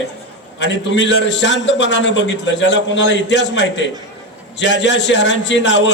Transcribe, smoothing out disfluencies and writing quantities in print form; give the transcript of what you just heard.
आणि तुम्ही जर शांतपणानं बघितलं, ज्याला कोणाला इतिहास माहिती आहे, ज्या ज्या शहरांची नावं.